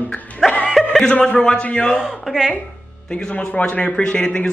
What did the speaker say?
Thank you so much for watching, yo. Okay. Thank you so much for watching. I appreciate it. Thank you.